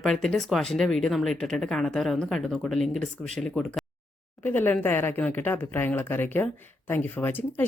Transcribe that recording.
പഴത്തിന്റെ സ്ക്വാഷിന്റെ video നമ്മൾ ഇട്ടിട്ടുണ്ട്, കാണാത്തവരൊന്ന് കണ്ടു നോക്കൂട്ടോ. ലിങ്ക് ഡിസ്ക്രിപ്ഷനിൽ കൊടുക്കുക. അപ്പോൾ ഇതെല്ലാം തയ്യാറാക്കി നോക്കിയിട്ട് അഭിപ്രായങ്ങളൊക്കെ അറിയിക്കുക. Thank you for watching.